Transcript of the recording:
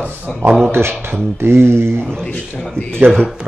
అనుతిష్టంతి ఇత్యభిప్రాయ.